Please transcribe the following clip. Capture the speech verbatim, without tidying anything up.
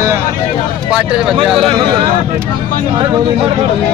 پٹ چ وجیا۔